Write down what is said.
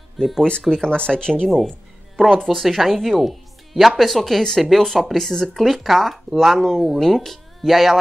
Depois clica na setinha de novo. Pronto, você já enviou. E a pessoa que recebeu só precisa clicar lá no link e aí ela